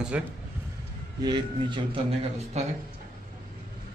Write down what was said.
से ये नीचे उतरने का रास्ता है।